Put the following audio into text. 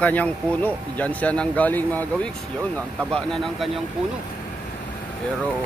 Kanyang puno, diyan siya nanggaling mga gawiks. Yun, ang taba na ng kanyang puno. Pero